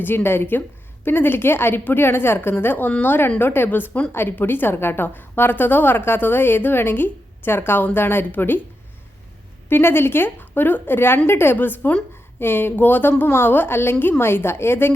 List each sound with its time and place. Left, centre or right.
0.0 s a woman's voice: left
9.6 s a woman's voice: left
11.5 s a woman's voice: left